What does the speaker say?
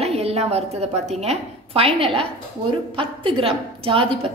எல்லாம் வறுத்ததை பார்த்தீங்க. ஃபைனலாக ஒரு 10 கிராம் ஜாதி பத்திரி.